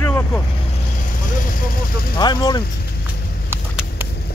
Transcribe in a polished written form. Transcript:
Ovako. Pa ne znam šta možda vidiš. Aj, molim te.